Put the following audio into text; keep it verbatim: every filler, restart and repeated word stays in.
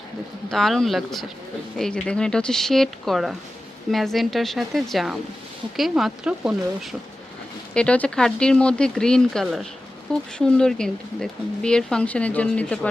দেখুন দারুণ লাগছে। এই যে দেখুন, এটা হচ্ছে শেড করা ম্যাজেন্টার সাথে জাম। ওকে, মাত্র পনেরোশো। এটা হচ্ছে খাড্ডির মধ্যে গ্রিন কালার, খুব সুন্দর কিন্তু। দেখুন, বিয়ের ফাংশনের জন্য নিতে পারেন।